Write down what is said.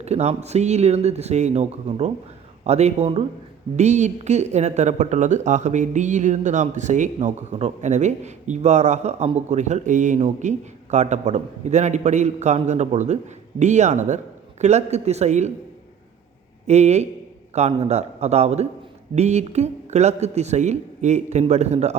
நாம் சியிலிருந்து திசையை நோக்குகின்றோம். அதே போன்று டியிற்கு என தரப்பட்டுள்ளது. ஆகவே டியிலிருந்து நாம் திசையை நோக்குகின்றோம். எனவே இவ்வாறாக அம்புக்குறிகள் ஏயை நோக்கி காட்டப்படும். இதன் அடிப்படையில் காண்கின்ற பொழுது டி ஆனவர் கிழக்கு திசையில் ஏயை காண்கின்றார். அதாவது டியிற்கு கிழக்கு திசையில் ஏ தென்படுகின்ற.